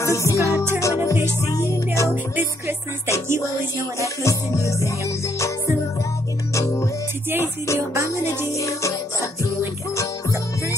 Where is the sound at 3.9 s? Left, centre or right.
Left.